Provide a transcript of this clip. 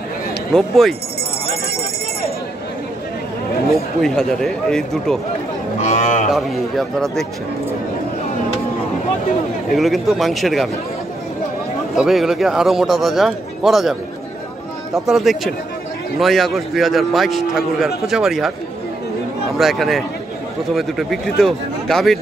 90, 90,000-এ এই দুটো গাভী, এই যে আপনারা দেখছেন, এগুলো কিন্তু মাংসের গাভী, তবে এগুলোকে আরও মোটা তাজা করা যাবে। আপনারা দেখছেন 9 আগস্ট 2022 ঠাকুরগাঁর খোঁচাবাড়ি হাট। আমরা এখানে প্রথমে দুটো বিকৃত গাভীর।